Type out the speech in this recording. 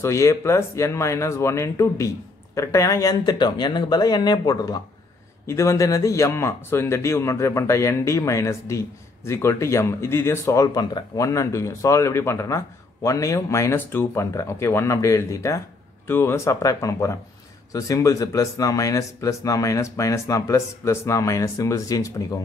So a plus n minus 1 into d, கரெக்டாக? ஏன்னா nth term, என்னுக்கு பதிலாக என்னே போட்டுடலாம். இது வந்து என்னது? எம்மா. ஸோ இந்த டி மல்டிப்ளை பண்ணிட்டா nd minus d is equal to m. இதையும் சால்வ் பண்ணுறேன். 1 அண்ட் 2 சால்வ் எப்படி பண்ணுறேன்னா, ஒன்னையும் மைனஸ் டூ பண்ணுறேன். ஓகே, ஒன் அப்படியே எழுதிட்டேன், டூ வந்து சப்ராக்ட் பண்ண போகிறேன். So symbols plus தான் மைனஸ், ப்ளஸ் தான் மைனஸ், மைனஸ் தான் ப்ளஸ், ப்ளஸ் தான் minus, symbols change பண்ணிக்கோங்க.